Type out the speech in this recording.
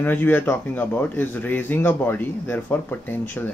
Energy we are talking about is raising a body, therefore potential.